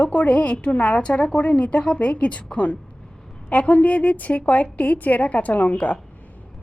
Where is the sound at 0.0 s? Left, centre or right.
Left.